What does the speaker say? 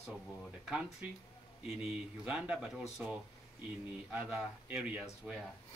Of the country, in Uganda, but also in other areas where.